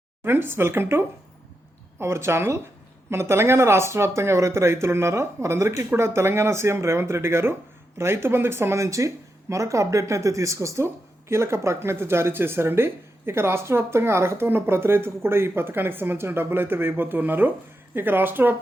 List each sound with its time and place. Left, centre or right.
0.3 s speech: right